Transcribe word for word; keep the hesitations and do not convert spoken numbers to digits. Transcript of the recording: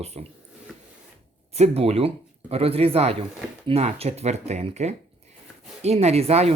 Цибулю розрізаю на четвертинки і нарізаю.